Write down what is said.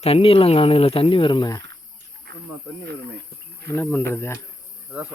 தண்ணியெல்லாம் காணும். இதில் தண்ணி வருமே. ஆமாம், தண்ணி வருமே. என்ன பண்ணுறது? அதான்.